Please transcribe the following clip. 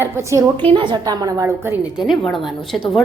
ત્યાર પછી રોટલીના જ અટામણવાળું કરીને તેને વણવાનું છે. તો.